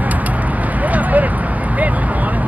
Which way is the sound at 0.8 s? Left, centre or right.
Right.